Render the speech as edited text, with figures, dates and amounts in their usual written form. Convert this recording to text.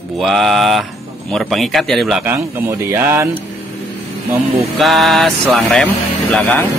Buah mur pengikat ya di belakang, kemudian membuka selang rem di belakang.